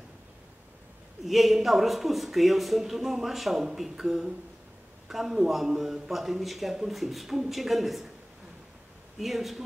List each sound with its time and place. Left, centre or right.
1.2 s a man's voice: centre
9.2 s a man's voice: centre